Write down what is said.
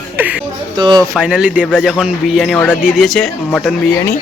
তো ফাইনালি দেবরাজ এখন বিরিয়ানি অর্ডার দিয়ে দিয়েছে, মটন বিরিয়ানি।